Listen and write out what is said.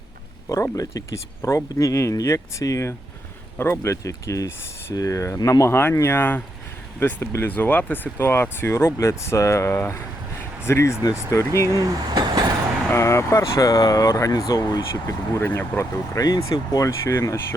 Роблять якісь пробні ін'єкції, роблять якісь намагання дестабілізувати ситуацію, роблять це з різних сторін. Перше, організовуючи підбурення проти українців в Польщі, на що